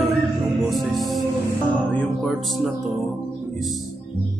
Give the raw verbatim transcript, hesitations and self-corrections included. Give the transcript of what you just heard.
Ng boses. Uh, yung chords na to is